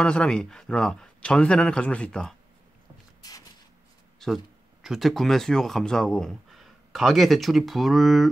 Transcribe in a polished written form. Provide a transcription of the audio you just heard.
사람이 늘어나 전세난은 가중될 수 있다. 그래서 주택 구매 수요가 감소하고 가계 대출이